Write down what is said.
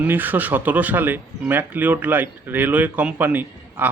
1917 সালে McLeod light railway company.